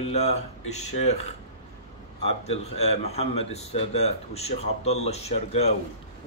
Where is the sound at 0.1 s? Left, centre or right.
Centre.